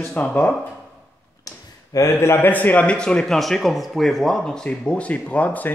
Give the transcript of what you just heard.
Juste en bas. De la belle céramique sur les planchers, comme vous pouvez voir. Donc, c'est beau, c'est propre, c'est